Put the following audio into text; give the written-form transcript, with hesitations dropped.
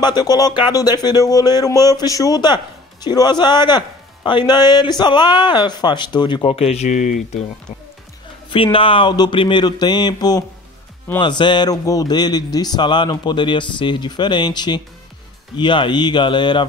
Bateu colocado, defendeu o goleiro, Murphy chuta, tirou a zaga. Ainda ele, Salah, afastou de qualquer jeito. Final do primeiro tempo, 1 a 0, gol dele de Salah, não poderia ser diferente. E aí, galera,